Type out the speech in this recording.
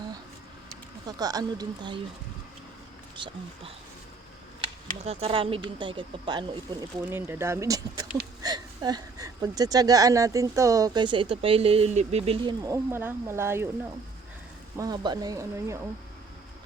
Makakaano din tayo. Saan pa? Makakarami din tayo kahit papaano ipon-ipunin. Dadami din to. Pagtsatsagaan natin to kaysa ito pa bibilhin mo. Oh, malayo na. Oh. Mahaba na yung ano niya. Oh.